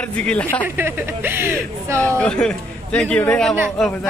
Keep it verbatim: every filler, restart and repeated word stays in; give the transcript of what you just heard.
गैला। So thank you दे आब'। औ।